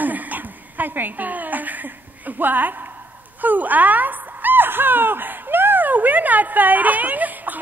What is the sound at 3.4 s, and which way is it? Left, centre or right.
Speech, right.